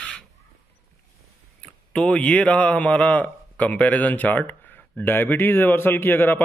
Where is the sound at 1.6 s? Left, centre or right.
Centre.